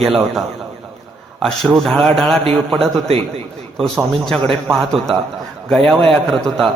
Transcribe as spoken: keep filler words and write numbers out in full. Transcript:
गेला होता. अश्रू ढाळा ढाळा पडत होते. तो स्वामींच्याकडे पाहत होता, गयावया करत होता.